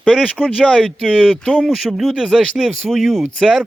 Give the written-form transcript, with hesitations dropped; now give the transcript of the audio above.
Перешкоджають тому, щоб люди зайшли в свою церкву.